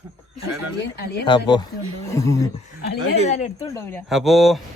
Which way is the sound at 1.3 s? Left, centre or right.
Centre.